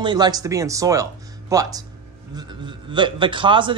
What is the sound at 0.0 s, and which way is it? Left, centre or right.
A man's voice, centre.